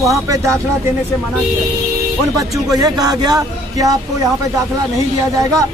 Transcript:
वहाँ पे दाखिला देने से मना किया गया। उन बच्चों को ये कहा गया कि आपको यहाँ पे दाखिला नहीं दिया जाएगा।